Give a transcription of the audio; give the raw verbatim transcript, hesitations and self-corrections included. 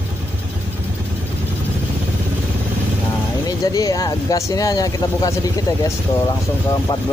Nah, ini jadi gas ini hanya kita buka sedikit ya guys, tuh langsung ke empat belas.